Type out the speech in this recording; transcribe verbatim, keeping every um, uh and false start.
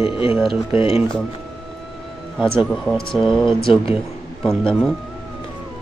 एघार रुपियाँ इन्कम। आजको खर्च जोग्यो भन्दामा।